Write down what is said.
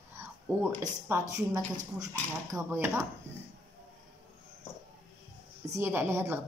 وال spatule ما كتكونش بحال هكا بيضة زيادة على هاد.